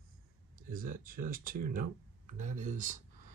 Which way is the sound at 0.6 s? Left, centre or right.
Right.